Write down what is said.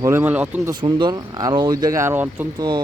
হলিমালি অত্যন্ত সুন্দর, আরও ওই জায়গায় আরও অত্যন্ত।